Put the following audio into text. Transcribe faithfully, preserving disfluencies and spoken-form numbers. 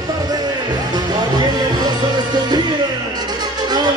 Tarde, aquí en la Plaza de Escondida.